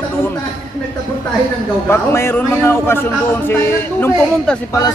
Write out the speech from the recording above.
Doon. Nagtapon tayo ng gawgaw. Pag mayroon mga okasyon doon, nung pumunta si pala.